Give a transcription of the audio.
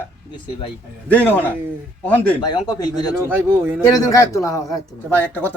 দিছে ভাই। দেই না ওহন দিন। ভাই, অঙ্ক ফেল করে। ভাইবো। এর দিন খাই তোলা, হ্যাঁ, খাই তোলা। ভাই, একটা কথা।